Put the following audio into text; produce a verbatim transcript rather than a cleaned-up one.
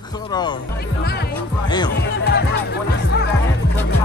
Hold on. Damn.